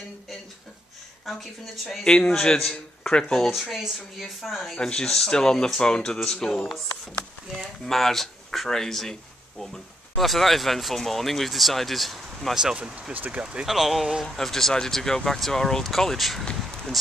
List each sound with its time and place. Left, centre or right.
1.2 s speech: centre
2.5 s speech: centre
3.6 s speech: centre
4.7 s speech: centre
7.8 s speech: centre
12.7 s speech: right
13.4 s speech: right
13.7 s speech: centre